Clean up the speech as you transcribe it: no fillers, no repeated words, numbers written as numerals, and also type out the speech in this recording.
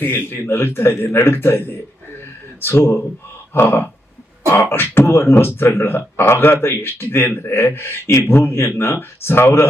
ನಲುಗ್ತಾ ಇದೆ, ನಡುಗ್ತಾ ಇದೆ. ಸೊ ಆ ಅಷ್ಟು ಅಣ್ವಸ್ತ್ರಗಳ ಆಘಾತ ಎಷ್ಟಿದೆ ಅಂದರೆ ಈ ಭೂಮಿಯನ್ನ ಸಾವಿರಾರು.